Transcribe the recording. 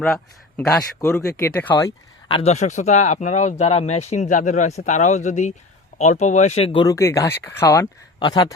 আমরা ঘাস গরুকে কেটে খাওয়াই। আর দর্শক শ্রোতা, আপনারাও যারা মেশিন যাদের রয়েছে তারাও যদি অল্প বয়সে গরুকে ঘাস খাওয়ান, অর্থাৎ